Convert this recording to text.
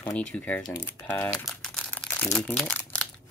22 cards in this pack. See what we can get.